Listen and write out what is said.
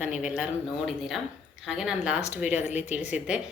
ನೀವೆಲ್ಲರೂ ನೋಡಿದ್ದೀರಾ. ಹಾಗೆ ನಾನು ಲಾಸ್ಟ್ ವೀಡಿಯೋದಲ್ಲಿ ತಿಳಿಸಿದ್ದೆ.